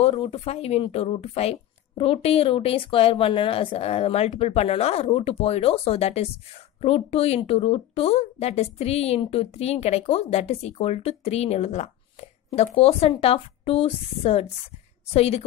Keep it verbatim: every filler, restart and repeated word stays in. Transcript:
Root five into root five. ரூட்டையும் ரூட்டையும் square பண்ணணும், multiple பண்ணோன்னா route போயிடும். So that is root two into root two, that is three into த்ரீன்னு கிடைக்கும். That is equal to த்ரீன்னு எழுதலாம். இந்த quotient of two surds. So இதுக்கு.